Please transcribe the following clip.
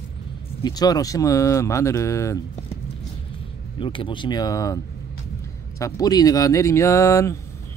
이 저하로 심은 마늘은 이렇게 보시면, 자, 뿌리가 내리면.